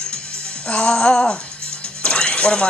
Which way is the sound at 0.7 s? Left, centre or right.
Centre.